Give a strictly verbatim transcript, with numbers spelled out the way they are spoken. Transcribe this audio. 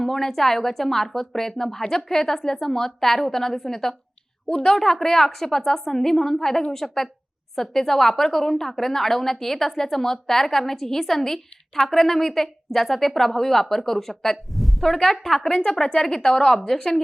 थांबवण्याच्या आयोगाच्या मार्फत प्रयत्न भाजप खेळत असल्याचं मत तयार होताना दिसून येतं. उद्धव ठाकरे या आक्षेपाचा संधी म्हणून फायदा घेऊ शकतात. सत्तेचा वापर करून ठाकरेंना अडवण्यात येत असल्याचं मत तयार करण्याची ही संधी ठाकरेंना मिळते, ज्याचा ते प्रभावी वापर करू शकतात. थोडक्यात, ठाकरेंच्या प्रचार गीतावर ऑब्जेक्शन.